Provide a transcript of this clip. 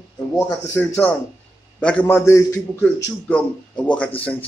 and walk at the same time. Back in my days, people couldn't chew gum and walk at the same time.